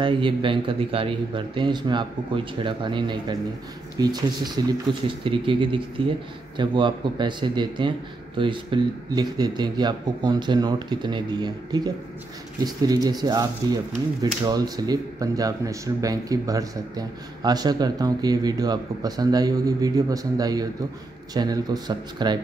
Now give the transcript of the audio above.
ये बैंक अधिकारी ही भरते हैं, इसमें आपको कोई छेड़खानी नहीं करनी है। पीछे से स्लिप कुछ इस तरीके की दिखती है। जब वो आपको पैसे देते हैं तो इस पर लिख देते हैं कि आपको कौन से नोट कितने दिए हैं, ठीक है। इस तरीके से आप भी अपनी withdrawal slip Punjab national bank की भर सकते हैं। आशा करता हूँ कि ये वीडियो आपको पसंद आई होगी। वीडियो पसंद आई हो तो चैनल को सब्सक्राइब।